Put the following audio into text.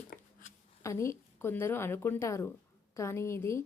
అని కొందరు అనుకుంటారు. కానీ ఇది.